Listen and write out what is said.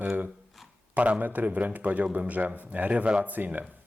Parametry wręcz powiedziałbym, że rewelacyjne.